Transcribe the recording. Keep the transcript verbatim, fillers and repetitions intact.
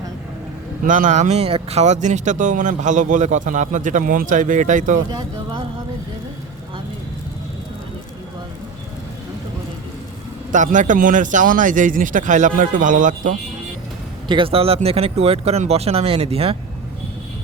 না না, আমি এক খাওয়ার জিনিসটা তো মানে ভালো বলে কথা না, আপনার যেটা মন চাইবে এটাই তো। যা দেওয়ার হবে দেবে, আমি মানে কি বলবো, আমি তো বলে দিই। তা আপনার একটা মনের চাওয়া নাই যে এই জিনিসটা খাইলে আপনার একটু ভালো লাগতো? ঠিক আছে, তাহলে আপনি এখানে একটু ওয়েট করেন, বসেন, আমি এনে দিই। হ্যাঁ।